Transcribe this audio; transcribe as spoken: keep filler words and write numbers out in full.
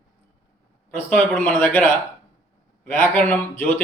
ప్రస్తుతం ఇప్పుడు మన దగ్గర వ్యాకరణం జ్యోతి.